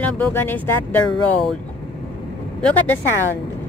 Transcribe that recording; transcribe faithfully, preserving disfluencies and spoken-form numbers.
Kolambugan is that the road. Look at the sound.